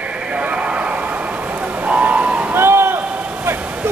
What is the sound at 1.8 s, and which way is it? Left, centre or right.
Vehicle, right.